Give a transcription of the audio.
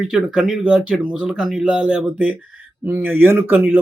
కన్నీళ్ళు గార్చాడు, ముసలి కన్నీళ్ళ లేకపోతే ఏనుగు కన్నీళ్ళ.